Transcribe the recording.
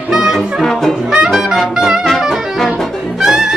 (no speech)